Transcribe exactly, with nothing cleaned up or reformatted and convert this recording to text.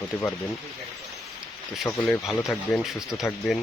হতে পারবেন। তো সকলে ভালো থাকবেন, সুস্থ থাকবেন।